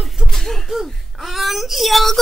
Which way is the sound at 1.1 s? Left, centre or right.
Centre.